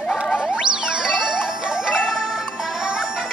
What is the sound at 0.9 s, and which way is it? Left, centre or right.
Wind chime, centre.